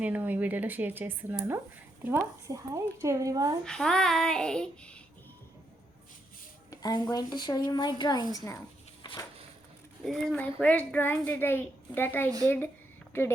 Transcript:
నేను ఈ వీడియోలో share చేస్తున్నాను. Dhruva, say hi to everyone. Hi! I'm going to show you my drawings now. This is my first drawing that I did today.